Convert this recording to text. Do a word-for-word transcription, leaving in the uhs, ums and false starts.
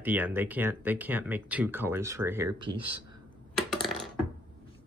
The end, they can't they can't make two colors for a hair piece.